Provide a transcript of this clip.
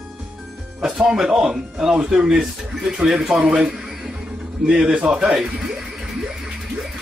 As time went on, and I was doing this literally every time I went near this arcade,